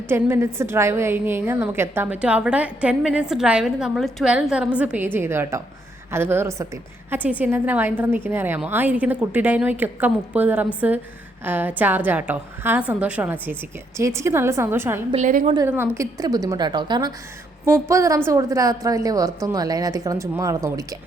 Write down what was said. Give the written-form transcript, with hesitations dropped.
10 minutes drive കഴിഞ്ഞ് കഴിഞ്ഞാൽ നമുക്ക് എത്താൻ പറ്റും. അവിടെ 10 മിനിറ്റ്സ് ഡ്രൈവിന് നമ്മൾ 12 ദിർഹംസ് പേ ചെയ്തു കേട്ടോ. അത് വേറൊരു സത്യം. ആ ചേച്ചി എന്നതിനാ വായി തുറന്ന് നിൽക്കുന്നത് അറിയാമോ? ആ ഇരിക്കുന്ന കുട്ടി ഡൈനോയ്ക്കൊക്കെ 30 ദിർഹംസ് ചാർജാട്ടോ. ആ സന്തോഷമാണ് ആ ചേച്ചിക്ക്. ചേച്ചിക്ക് നല്ല സന്തോഷമാണ്. പിള്ളേരെയും കൊണ്ട് വരുന്നത് നമുക്ക് ഇത്ര ബുദ്ധിമുട്ടാട്ടോ. കാരണം 30 ദിർഹംസ് കൊടുത്തിട്ട് അത്ര വലിയ വർത്തൊന്നും അല്ല. അതിനകത്ത് കിടന്ന് ചുമ്മാ നടന്ന് ഓടിക്കാം.